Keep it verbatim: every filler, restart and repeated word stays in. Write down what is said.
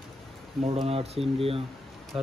Modern art सीनरियाँ।